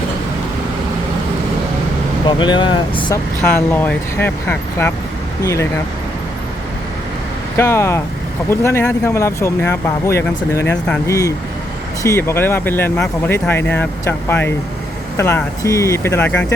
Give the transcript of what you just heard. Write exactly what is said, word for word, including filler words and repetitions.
บอกกันเลยว่าสะพานลอยแทบหักครับนี่เลยครับ ก็ขอบคุณทุกท่านนะฮะที่เข้ามารับชมนะครับบ่าวโบ้อยากนำเสนอนะสถานที่ ที่บอกกันเลยว่าเป็นแลนด์มาร์คของประเทศไทยนะครับจะไป ตลาดที่เป็นตลาดกลางแจ้ง